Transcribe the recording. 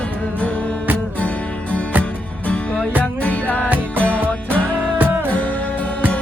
ก็ยังไม่ได้กอดเธอ